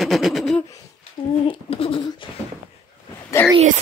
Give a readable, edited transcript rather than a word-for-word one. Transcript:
There he is.